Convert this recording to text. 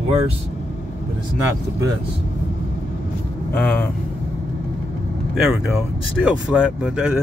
Worst, but it's not the best. There we go. Still flat, but